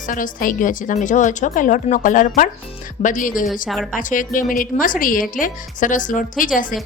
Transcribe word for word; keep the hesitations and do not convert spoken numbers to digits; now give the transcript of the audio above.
સરસ થઈ ગયો છે. તમે જુઓ છો કે લોટનો કલર પણ બદલી ગયો છે. આપણે પાછો એક બે મિનિટ મસળીએ એટલે સરસ લોટ થઈ જશે.